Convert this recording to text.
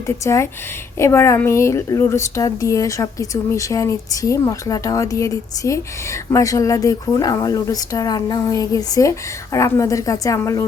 চাই। এবার আমি লুডুসটা দিয়ে সব কিছু মিশিয়ে নিচ্ছি, মশলাটাও দিয়ে দিচ্ছি। মাশাআল্লাহ, দেখুন আমার লুডুসটা রান্না হয়ে গেছে। আর আপনাদের কাছে আমার